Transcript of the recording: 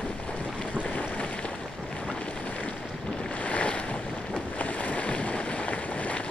(no speech)